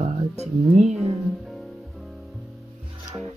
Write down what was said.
Темнее.